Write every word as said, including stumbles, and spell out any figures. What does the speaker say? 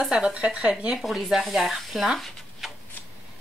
Ça va très très bien pour les arrière-plans.